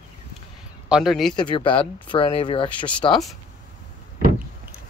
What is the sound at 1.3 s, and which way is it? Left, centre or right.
Speech, centre.